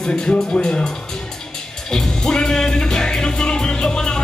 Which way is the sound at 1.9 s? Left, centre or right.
Centre.